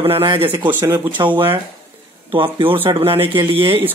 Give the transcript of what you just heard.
बनाना है, जैसे क्वेश्चन में पूछा हुआ है। तो आप प्योर सर्ड बनाने के लिए इस